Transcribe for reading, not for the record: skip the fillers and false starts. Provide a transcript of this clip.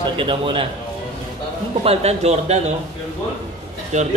Suot ka daw muna. Anong papalitan? Jordan, oh. Jordan.